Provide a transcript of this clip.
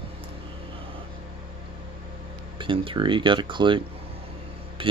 Pin 3 got a click.